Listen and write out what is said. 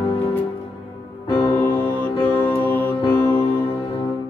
Do, do, do.